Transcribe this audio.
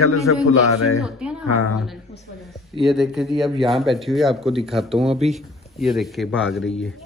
से फुला रहे हैं। हाँ ये देखिए जी, अब यहाँ बैठी हुई है, आपको दिखाता हूँ अभी। ये देखिए भाग रही है।